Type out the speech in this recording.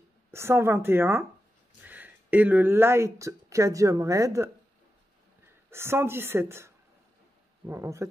121 et le Light Cadmium Red 117. Bon, en fait,